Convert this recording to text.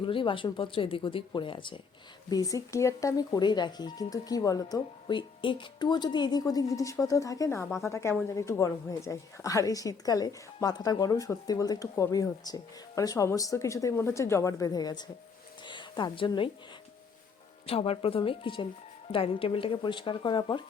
এগুলোরই বাসনপত্র এদিক ওদিক পড়ে আছে। বেসিক ক্লিয়ারটা আমি করেই রাখি, কিন্তু কি বলতো, ওই একটুও যদি এদিক ওদিক জিনিসপত্র থাকে না, মাথাটা কেমন যেন একটু গরম হয়ে যায়। আর এই শীতকালে মাথাটা গরম সত্যি বলতে একটু কমই হচ্ছে, মানে সমস্ত কিছুতেই মনে হচ্ছে জমাট বেঁধে গেছে। তার জন্যই সবার প্রথমে কিচেন ডাইনিং টেবিলটাকে পরিষ্কার করার পর।